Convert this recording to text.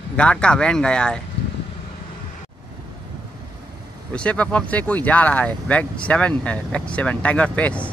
Guard का van गया है। दूसरे प्लेटफॉर्म से कोई जा रहा है। बैग 7 है, bag 7 tiger face.